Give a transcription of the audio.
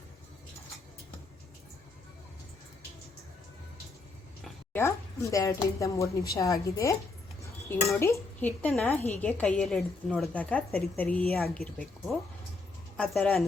ಈಗ ಒಂದು 2ರಿಂದ 3 ನಿಮಿಷ ಆಗಿದೆ. ಈಗ ನೋಡಿ, ಹಿಟ್ಟನ್ನು ಹೀಗೆ ಕೈಯಲ್ಲಿ ಹಿಡಿದು ನೋಡಿದಾಗ ತರಿ ತರಿಯಾಗಿರಬೇಕು, ಆ ಥರ.